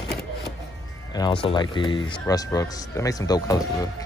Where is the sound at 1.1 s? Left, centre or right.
Centre.